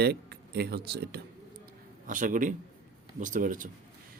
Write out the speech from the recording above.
এক, এই হচ্ছে এটা। আশা করি বুঝতে পেরেছ।